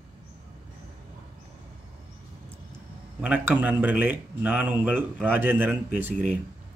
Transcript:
வணக்கம் நண்பர்களே, நான் உங்கள் ராஜேந்திரன் பேசுகிறேன்.